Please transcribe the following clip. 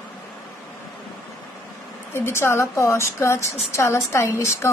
ఇది చాలా పాష్గా, చాలా స్టైలిష్గా.